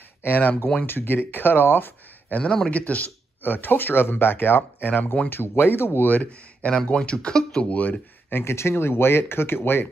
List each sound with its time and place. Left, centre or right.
0.2 s speech: left
2.3 s speech: left
5.3 s speech: left
6.0 s speech: left
6.9 s speech: left
7.7 s speech: left
8.3 s speech: left